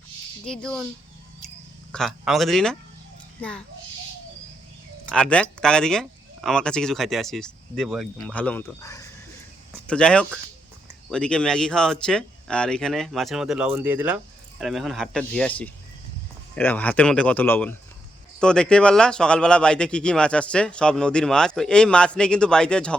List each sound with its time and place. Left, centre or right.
0.4 s speech: centre
1.9 s speech: centre
5.0 s speech: centre